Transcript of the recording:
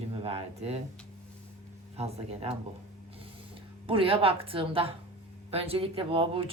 Verdi. Fazla gelen bu. Buraya baktığımda öncelikle Boğa burcu.